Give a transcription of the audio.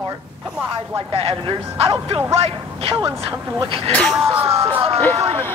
Put my eyes like that, editors. I don't feel right killing something. Look, so ugly. Don't even.